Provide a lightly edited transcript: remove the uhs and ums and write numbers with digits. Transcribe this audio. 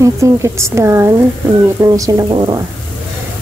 I think it's done. Init na ni sila guro ah.